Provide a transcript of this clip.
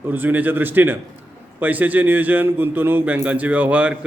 रुजविण्याच्या दृष्टीनं पैशाचे नियोजन, गुंतवणूक, बँकांचे व्यवहार.